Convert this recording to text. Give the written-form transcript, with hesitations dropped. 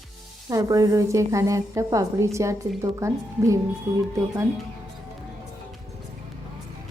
তারপরে রয়েছে এখানে একটা পাপড়ি চাটের দোকান, ভেলপুরির দোকান।